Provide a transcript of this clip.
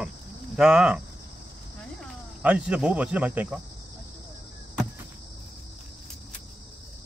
자. 아니야. 아니 진짜 먹어봐. 진짜 맛있다니까.